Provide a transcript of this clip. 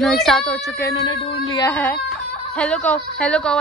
एक साथ हो चुके हैं, इन्होंने ढूंढ लिया है। हेलो कहो, हेलो कहो।